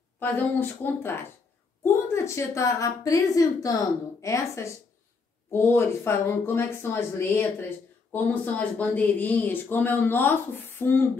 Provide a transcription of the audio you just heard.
Fazer uns contrastes. Quando a tia está apresentando essas cores, falando como é que são as letras, como são as bandeirinhas, como é o nosso fundo.